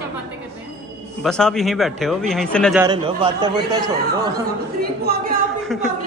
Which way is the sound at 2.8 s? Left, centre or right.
Centre.